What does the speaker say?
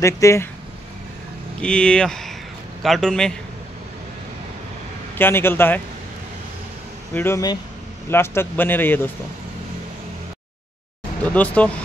देखते हैं कि कार्टून में क्या निकलता है। वीडियो में लास्ट तक बने रहिए दोस्तों। तो दोस्तों,